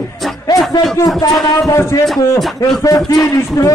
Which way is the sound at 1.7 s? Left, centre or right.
Left.